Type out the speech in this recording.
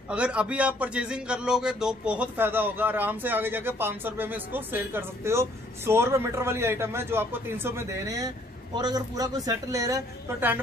अगर अभी आप परचेजिंग कर लोगे तो बहुत फायदा होगा, आराम से आगे जाके 500 रुपए में इसको सेल कर सकते हो। 100 रुपए मीटर वाली आइटम है जो आपको 300 में दे रहे हैं। और अगर पूरा कोई सेट ले रहा है तो 10।